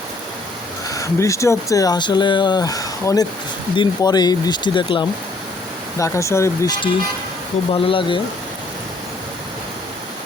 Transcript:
বৃষ্টি হচ্ছে, আসলে অনেক দিন পরেই বৃষ্টি দেখলাম। ঢাকা শহরে বৃষ্টি খুব ভালো লাগে।